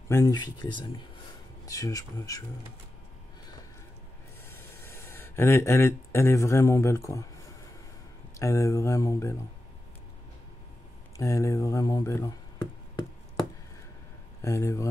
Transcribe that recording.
Magnifique, les amis. Elle est vraiment belle, quoi. Elle est vraiment belle. Elle est vraiment belle. Elle est vraiment.